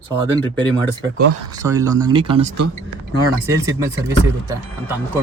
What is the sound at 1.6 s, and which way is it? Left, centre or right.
Speech, centre.